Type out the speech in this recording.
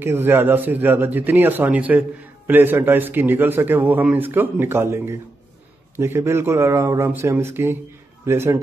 कि ज़्यादा से ज़्यादा जितनी आसानी से प्लेसेंटा इसकी निकल सके वो हम इसको निकालेंगे। देखिए बिल्कुल आराम आराम से हम इसकी प्लेसेंटा।